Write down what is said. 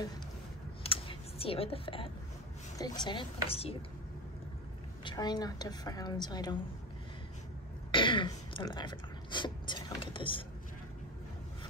See it with the fit. Pretty excited, looks cute. I'm trying not to frown so I don't, and then I frown, so I don't get this.